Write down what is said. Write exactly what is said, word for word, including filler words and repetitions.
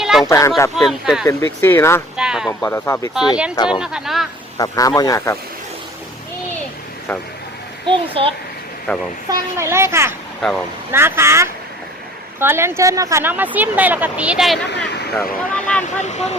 ตรงไปหันกับเป็นเป็นเป็นบิ๊กซี่เนาะ จ้า ครับผมปตทบิ๊ก ขอ ซี่ เรียนเชิญ ครับผม นะคะเนาะ ครับหาบ่ยากครับ นี่ ครับ กุ้งสด ครับผม สั่งไปเลยค่ะ ครับผม นะคะ ขอเรียนเชิญนะคะน้องมาซิมได้แล้วก็ตีได้นะคะ ครับผม เพราะว่าร้านเพิ่นเพิ่ง